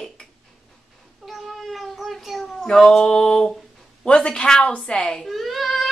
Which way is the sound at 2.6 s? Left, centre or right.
Centre.